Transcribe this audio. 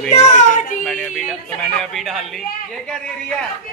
मैंने अभी डाल ली। ये क्या दे रही है?